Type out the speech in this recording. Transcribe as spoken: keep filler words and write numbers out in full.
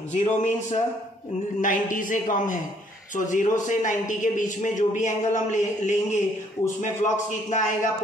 Zero means ninety से कम है। सो zero से नाइन्टी के बीच में जो भी एंगल हम ले, लेंगे उसमें फ्लक्स कितना आएगा?